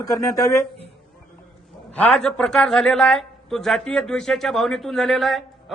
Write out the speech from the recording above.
करण्यात यावे. हा जो प्रकार झालेला आहे तो जातीय द्वेषाच्या भावनेतून झालेला आहे.